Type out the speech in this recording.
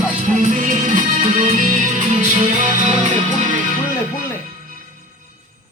ফুল নে, ফুল নে, ফুল নে, ফুল নে।